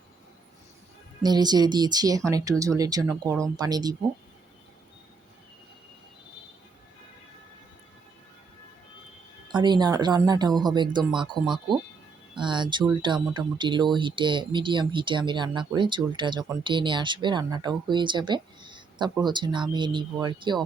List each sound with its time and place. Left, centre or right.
1.2 s speech: centre
9.5 s speech: centre
12.3 s speech: centre